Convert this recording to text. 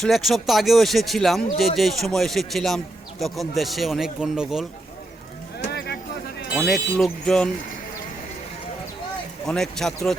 আসলে এক সপ্তাহ আগেও এসেছিলাম, যেই সময় এসেছিলাম তখন দেশে অনেক গণ্ডগোল, অনেক লোকজন, অনেক ছাত্র।